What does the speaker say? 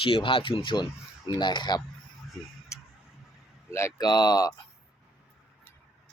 ชีวภาพชุมชนนะครับ และก็